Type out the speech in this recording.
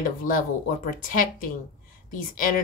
Of level, or protecting these